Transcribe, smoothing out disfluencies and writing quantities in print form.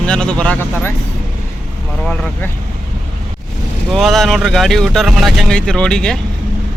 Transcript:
ರಂಜಾನದು ಬರಾಕತ್ತಾರೆ ಮರವಾಲ್ರಕ್ಕೆ. ಗೋವಾದಾಗ ನೋಡ್ರಿ, ಗಾಡಿ ಊಟರ್ ಮಾಡಕ್ಕೆ ಹೆಂಗೈತಿ ರೋಡಿಗೆ.